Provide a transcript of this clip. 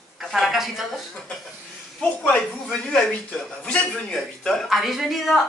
Para casi todos. Pourquoi êtes-vous venu à 8 heures? Ben, vous êtes venu à 8 heures. Habéis venido.